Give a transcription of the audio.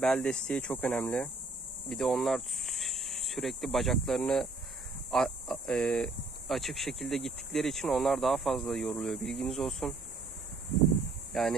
Bel desteği çok önemli. Bir de onlar sürekli bacaklarını açık şekilde gittikleri için onlar daha fazla yoruluyor. Bilginiz olsun. Yani.